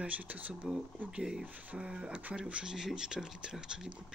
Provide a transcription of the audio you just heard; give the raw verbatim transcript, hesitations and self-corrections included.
Razie to, co było u niej w akwarium w sześćdziesięciu trzech litrach, czyli.